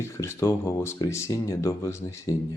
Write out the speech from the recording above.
Від Христового Воскресіння до Вознесіння.